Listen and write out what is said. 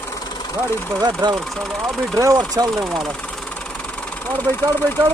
गाड़ी बगैर ड्राइवर चल, अभी ड्राइवर चलने वाला। चढ़ भाई, चढ़ भाई, चढ़।